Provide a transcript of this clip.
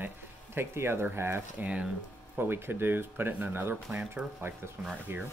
Take the other half, and what we could do is put it in another planter like this one right here.